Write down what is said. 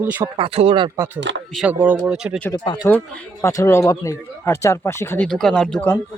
সব পাথর আর পাথর, বিশাল বড় বড় ছোট ছোট পাথর, পাথরের অভাব নেই। আর চারপাশে খালি দোকান আর দোকান।